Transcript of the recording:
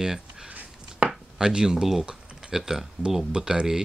Один блок — это блок батарей.